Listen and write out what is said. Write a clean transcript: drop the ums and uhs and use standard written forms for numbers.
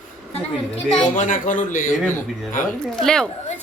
મૂકી દીધા બે. મોંમાં નાખવાનું જ લે. બે મૂકી દીધા, બરાબર ને? લેવ.